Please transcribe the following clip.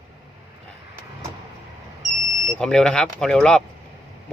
ดูความเร็วนะครับ ความเร็วรอบ